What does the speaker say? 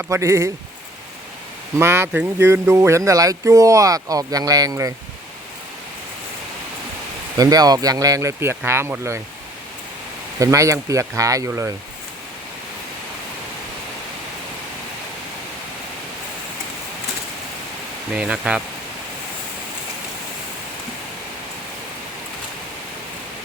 พอดี มาถึงยืนดูเห็นอะไรจ้วกออกอย่างแรงเลย เห็นได้ออกอย่างแรงเลยเปียกขาหมดเลย เห็นไหมยังเปียกขาอยู่เลย นี่นะครับ